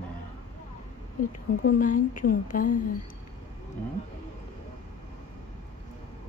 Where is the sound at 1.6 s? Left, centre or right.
Left.